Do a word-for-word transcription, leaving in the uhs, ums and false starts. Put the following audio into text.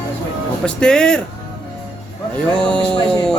Oh, Pastor! Ayun.